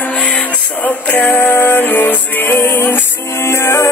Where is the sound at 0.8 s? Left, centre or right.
Left.